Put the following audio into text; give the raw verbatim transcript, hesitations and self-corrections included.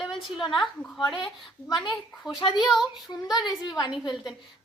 ছিল না ঘরে, মানে খোসা দিয়েও সুন্দর রেসিপি বানিয়ে ফেলতেন।